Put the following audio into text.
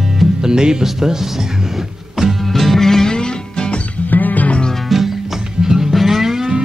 The neighbors fussing.